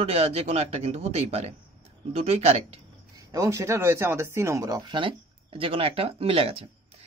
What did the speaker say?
যে কোনো একটা কিন্তু হতেই পারে, দুটোই কারেক্ট। এবং সেটা রয়েছে আমাদের সি নম্বর অপশানে, যে কোনো একটা মিলে গেছে।